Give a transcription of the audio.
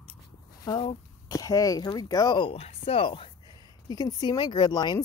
Okay, here we go. So you can see my grid lines.